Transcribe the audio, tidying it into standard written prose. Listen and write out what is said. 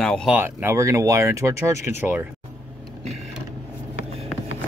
Now hot. Now we're going to wire into our charge controller.